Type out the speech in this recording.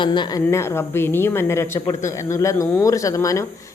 എന്നെ റബ്ബ് ഇനിയും എന്നെ രക്ഷപ്പെടുത്തും എന്നുള്ള 100%